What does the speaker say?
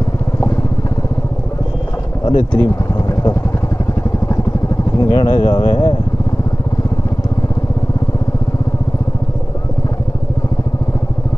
अरे तेरी कहने जावे।